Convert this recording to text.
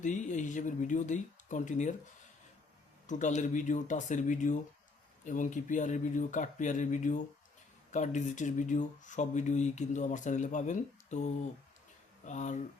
দিই, এই হিসেবের ভিডিও দিই, কন্টিনিউর টোটালের ভিডিও, টাচের ভিডিও এবং কি পেয়ারের ভিডিও, কাট পেয়ারের ভিডিও, কাট ডিজিটের ভিডিও, সব ভিডিওই কিন্তু আমার চ্যানেলে পাবেন। তো আর।